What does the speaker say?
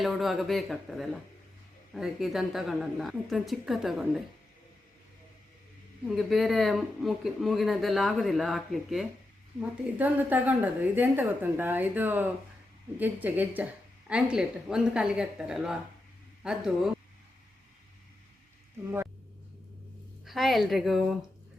ಉಡುವಾಗ ಬೇಕಾಗ್ತದಲ್ಲ, ಅದಕ್ಕೆ ಇದನ್ನು ತಗೊಂಡದ್ದು. ಮತ್ತೊಂದು ಚಿಕ್ಕ ತಗೊಂಡೆ. ನನಗೆ ಬೇರೆ ಮೂಗಿನದೆಲ್ಲ ಆಗೋದಿಲ್ಲ ಹಾಕಲಿಕ್ಕೆ. ಮತ್ತು ಇದೊಂದು ತಗೊಂಡದ್ದು. ಇದೆಂತ ಗೊತ್ತುಂಟಾ? ಇದು ಗೆಜ್ಜೆ ಆ್ಯಂಕ್ಲೆಟ್, ಒಂದು ಕಾಲಿಗೆ ಹಾಕ್ತಾರಲ್ವಾ ಅದು ತುಂಬ. ಹಾಯ್ ಎಲ್ರಿಗೂ.